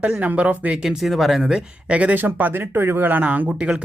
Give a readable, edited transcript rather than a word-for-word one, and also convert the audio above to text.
Number of vacancy എന്ന് പറയുന്നത് ഏകദേശം 18 ഒഴിവുകളാണ് ആൺകുട്ടികൾക്ക്.